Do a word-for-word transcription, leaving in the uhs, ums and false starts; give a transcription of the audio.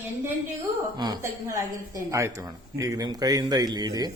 ಎಂದೆಂದಿಗೂ ಕೃತಜ್ಞಳಾಗಿರ್ತೇನೆ. ಆಯ್ತು ಮೇಡಮ್, ಈಗ ನಿಮ್ಮ ಕೈಯಿಂದ ಇಲ್ಲಿ ಇಡಿ.